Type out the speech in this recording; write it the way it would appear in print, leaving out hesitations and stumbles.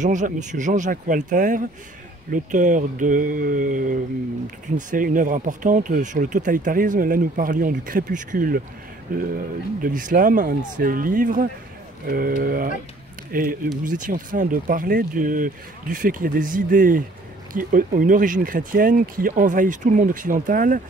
Monsieur Jean-Jacques Walter, l'auteur de toute une série, une œuvre importante sur le totalitarisme. Là, nous parlions du crépuscule de l'islam, un de ses livres. Et vous étiez en train de parler du fait qu'il y a des idées qui ont une origine chrétienne, qui envahissent tout le monde occidental.